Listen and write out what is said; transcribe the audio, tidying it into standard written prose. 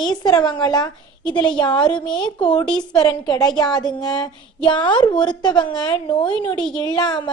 பேசுறவங்களா? இதுல யாருமே கோடீஸ்வரன் கிடையாதுங்க. யார் ஒருத்தவங்க நோய் நொடி இல்லாம